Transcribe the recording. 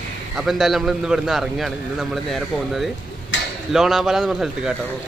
അപ്പോൾ എന്തായാലും നമ്മൾ ഇന്ന് ഇവിടുന്ന് ഇറങ്ങുകയാണ്. ഇന്ന് നമ്മൾ നേരെ പോകുന്നത് ലോണാവാല എന്ന് പറഞ്ഞ സ്ഥലത്ത് കേട്ടോ.